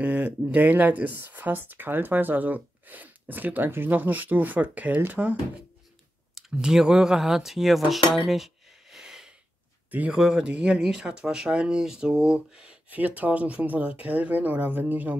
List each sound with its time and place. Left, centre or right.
0.0 s speech: right
6.5 s speech: centre
8.9 s a sound: centre
9.8 s speech: right
10.1 s speech: centre
12.9 s speech: right